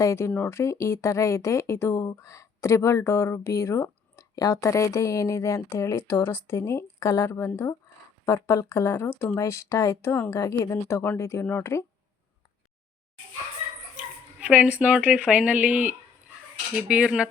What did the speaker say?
ಇದೀವಿ ನೋಡ್ರಿ, ಈ ಥರ ಇದೆ. ಇದು ತ್ರಿಬಲ್ ಡೋರ್ ಬೀರು. ಯಾವ ಥರ ಇದೆ, ಏನಿದೆ ಅಂತೇಳಿ ತೋರಿಸ್ತೀನಿ. ಕಲರ್ ಬಂದು ಪರ್ಪಲ್ ಕಲರು, ತುಂಬ ಇಷ್ಟ ಆಯಿತು, ಹಂಗಾಗಿ ಇದನ್ನು ತೊಗೊಂಡಿದ್ದೀವಿ ನೋಡ್ರಿ. ಫ್ರೆಂಡ್ಸ್ ನೋಡ್ರಿ, ಫೈನಲಿ ಈ ಬೀರನ್ನ.